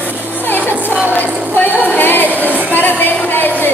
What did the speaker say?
Isso aí, pessoal, esse foi o Regis. Parabéns, Regis.